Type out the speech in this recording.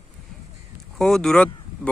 সৌ দূৰত।